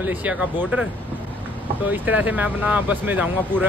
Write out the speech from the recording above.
Malaysia का border. तो इस तरह से मैं अपना बस में जाऊंगा पूरा।